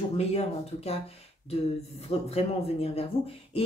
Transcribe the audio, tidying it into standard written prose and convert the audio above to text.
Meilleur en tout cas de vraiment venir vers vous. Et